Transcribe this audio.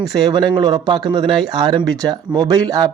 സേവനങ്ങൾ ഉറപ്പാക്കുന്നതിനായി ആരംഭിച്ച മൊബൈൽ ആപ്പ്.